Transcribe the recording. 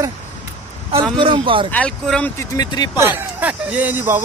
अलकुरम park, अलकुरम तितमित्री park. ये है जी बाबा।